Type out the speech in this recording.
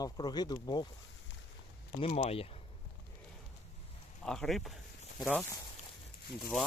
Навкруги дубов немає. А гриб раз, два.